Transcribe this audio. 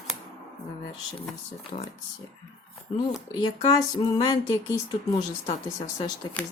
Завершення ситуації. Ну, якась момент якийсь тут може статися все ж таки.